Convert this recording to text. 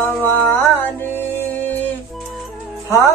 Bhavani.